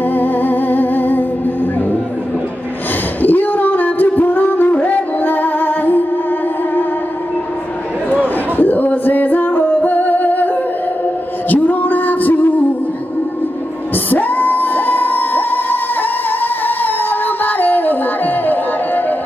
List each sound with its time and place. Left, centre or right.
0.1 s music: left
3.2 s music: left
8.5 s music: left
14.1 s singing: left